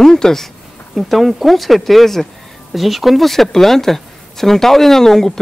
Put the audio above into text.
Juntas. Então, com certeza, a gente, quando você planta, você não está olhando a longo